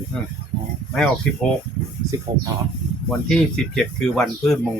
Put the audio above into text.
อ๋อ ไม่ออก16 16อ๋อ วันที่17คือวันพืชมง